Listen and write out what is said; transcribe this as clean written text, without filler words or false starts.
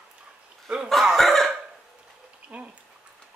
Ooh, hot.